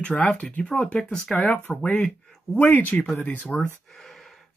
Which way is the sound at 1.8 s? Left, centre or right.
Centre.